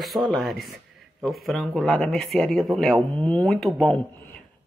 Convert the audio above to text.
Solares. É o frango lá da mercearia do Léo. Muito bom.